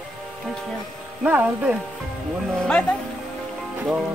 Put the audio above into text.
Nah, be. Mai ta.